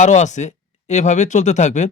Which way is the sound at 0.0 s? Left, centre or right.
Left.